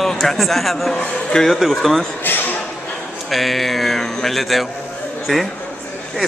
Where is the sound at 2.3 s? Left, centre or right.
Left.